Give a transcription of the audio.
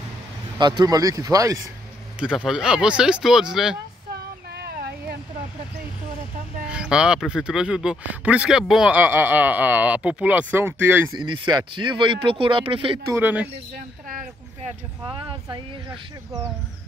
A turma ali que faz? Que tá fazendo? Ah, vocês todos, né? Né? Aí entrou a prefeitura também. Ah, a prefeitura ajudou. Por isso que é bom a população ter a iniciativa e procurar a prefeitura, né? Eles entraram com pé de rosa, aí já chegou um.